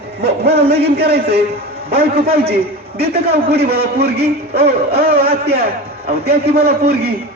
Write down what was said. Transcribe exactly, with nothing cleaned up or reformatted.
म- मला लगीन करायचंय, बायको पाहिजे. देतं का हो कोणी मला पोरगी? ओ ओ आत्या, अहो द्या की मला पोरगी.